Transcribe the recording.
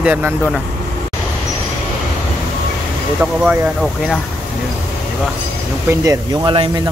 Nandun na. Ito kabayan, okay na. Ayun, di ba? Yung fender, yung alignment ng